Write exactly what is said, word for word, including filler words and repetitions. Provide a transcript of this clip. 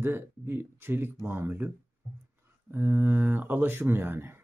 De bir çelik mamülü. Ee, alaşım yani.